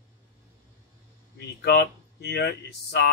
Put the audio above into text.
We got here is